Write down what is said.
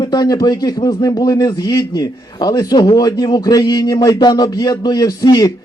Питання, по яких ми з ним були не згідні. Але сьогодні в Україні Майдан об'єднує всіх.